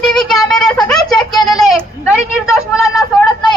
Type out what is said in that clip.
TV कॅमेरे सगळे check केलेले, तरी निर्दोष मुलांना सोडत नाही.